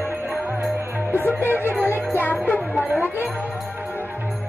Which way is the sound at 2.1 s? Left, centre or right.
Left.